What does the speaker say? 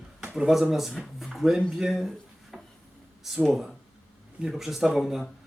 Wprowadzał nas w głębie słowa. Nie poprzestawał na